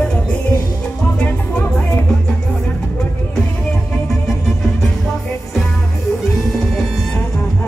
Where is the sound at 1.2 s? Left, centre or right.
Left.